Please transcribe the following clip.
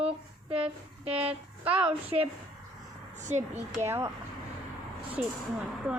6 7 8 9 10 10อีกแล้ว10เหมือนตัว